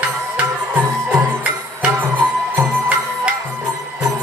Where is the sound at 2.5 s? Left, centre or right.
Centre.